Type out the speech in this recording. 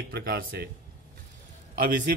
एक प्रकार से। अब इसी